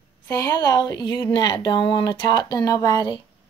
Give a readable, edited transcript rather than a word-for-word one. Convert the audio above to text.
Say hello. You not don't want to talk to nobody.